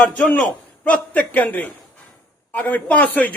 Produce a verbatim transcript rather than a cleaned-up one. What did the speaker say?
জন্য প্রত্যেক কেন্দ্রে আগামী পাঁচই।